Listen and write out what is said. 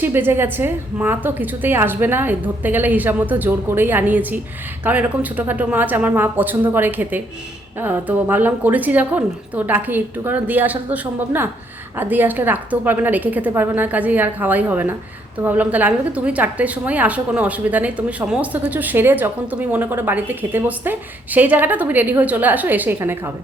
বেজে গেছে, মা তো কিছুতেই আসবে না, ধরতে গেলে হিসাব মতো জোর করেই আনিয়েছি, কারণ এরকম ছোটোখাটো মাছ আমার মা পছন্দ করে খেতে। তো ভাবলাম করেছি যখন তো ডাকি একটু, কারণ দিয়ে আসা তো সম্ভব না, আর দিয়ে আসলে রাখতেও পারবে না, রেখে খেতে পারবে না, কাজেই আর খাওয়াই হবে না। তো ভাবলাম তাহলে আমি বলছি তুমি 4টের সময় আসো, কোনো অসুবিধা নেই, তুমি সমস্ত কিছু সেরে যখন তুমি মনে করো বাড়িতে খেতে বসতে, সেই জায়গাটা তুমি রেডি হয়ে চলে আসো, এসে এখানে খাবে।